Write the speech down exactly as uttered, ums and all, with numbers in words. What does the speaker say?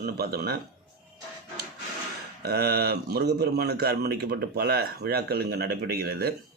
பார்த்தோம்னா, முருகப்பெருமானுக்கு அர்ப்பணிக்கப்பட்ட பல விழாக்கள் இங்கே நடைபெறுகிறது.